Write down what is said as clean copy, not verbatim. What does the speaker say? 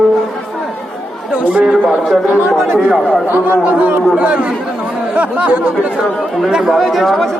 স্কুলের বাচ্চাদের মাঠে আসার জন্য অনুরোধ করছি। প্রত্যেকটা স্কুলের বাচ্চা।